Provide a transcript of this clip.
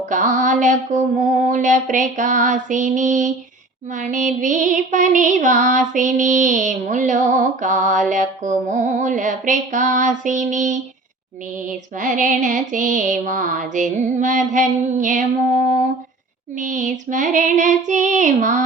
కాలకు మూల ప్రకాశిని మణిద్వీప నివాసిని, ములోకాలకు మూల ప్రకాశిని, నీ స్మరణ చే మా జన్మధన్యము, నీ స్మరణ చే మా.